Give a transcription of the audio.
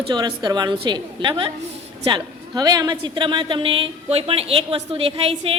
ચોરસ કરવાનું છે, બરાબર? ચાલો, હવે આમાં ચિત્રમાં તમને કોઈ પણ એક વસ્તુ દેખાય છે?